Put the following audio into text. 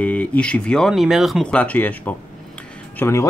אי שוויון עם ערך מוחלט שיש פה. עכשיו אני רואה.